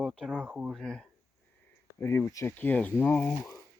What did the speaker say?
Потроху вже рівчаки знову.